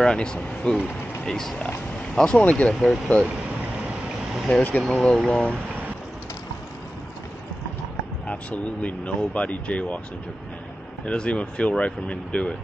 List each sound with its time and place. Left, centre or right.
0.0 s speech: centre
2.7 s speech: centre
4.5 s speech: left
4.8 s speech: centre
8.3 s speech: left
11.1 s speech: centre